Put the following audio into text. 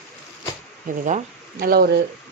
இதுதான் நல்ல ஒரு.